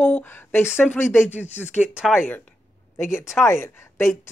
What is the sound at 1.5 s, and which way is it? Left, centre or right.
Speech, centre.